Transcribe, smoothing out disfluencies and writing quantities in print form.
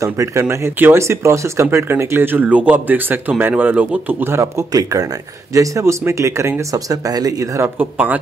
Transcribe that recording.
Complete करना है। KYC process complete करने के लिए जो लोगो आप देख सकते हो, मैन वाला लोगो, तो उधर आपको क्लिक करना है। जैसे आप उसमें क्लिक करेंगे, सबसे पहले इधर आपको 5